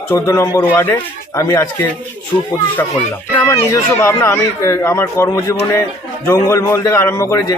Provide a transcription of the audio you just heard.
14 নম্বর ওয়ার্ডে আমি আজকে সুপ্রতিষ্ঠা করলাম। এটা আমার নিজস্ব ভাবনা। আমি আমার কর্মজীবনে জঙ্গলমহল থেকে আরম্ভ করে যে